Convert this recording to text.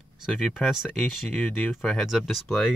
So if you press the HUD for heads-up display,